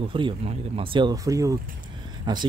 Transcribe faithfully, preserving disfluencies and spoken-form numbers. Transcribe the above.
Frío, ¿no? Hay demasiado frío. Así.